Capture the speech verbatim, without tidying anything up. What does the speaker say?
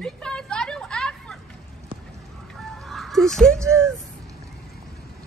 Because I didn't ask for. Did she just?